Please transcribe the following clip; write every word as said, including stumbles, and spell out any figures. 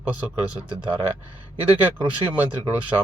ವಾಪಸ್ಸು ಕಳಿಸುತ್ತಿದ್ದಾರೆ. ಇದಕ್ಕೆ ಕೃಷಿ ಮಂತ್ರಿಗಳು.